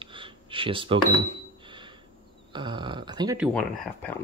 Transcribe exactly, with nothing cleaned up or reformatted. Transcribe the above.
She has spoken. Uh, I think I do one and a half pounds.